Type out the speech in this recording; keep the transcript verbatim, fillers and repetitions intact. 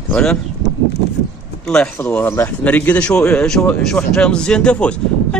ولا الله يحفظ الله يحفظ. مريق شو شو شو حاجة مزيان دافوس.